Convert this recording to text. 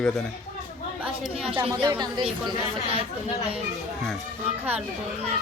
প্রতিবেদনে? পাশে নিয়ে আসি যে আমাকে বিয়ে করবে, আমার দায়িত্ব নেবে, আমার খাওয়ার।